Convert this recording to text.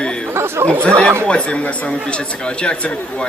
Ну, взагалі емоції мене саме більше цікавить, як це відбувається.